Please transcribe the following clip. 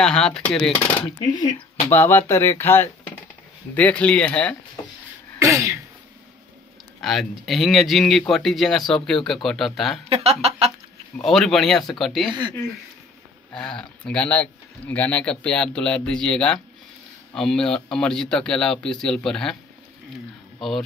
हाथ के रेखा बाबा तो रेखा देख लिए हैं। आ यही जिंदगी कटी जेंगा सबके के कटता और बढ़िया से कटी। गाना गाना का प्यार दुलार दीजिएगा। अमरजीत अकेला ऑफिशियल पर है और।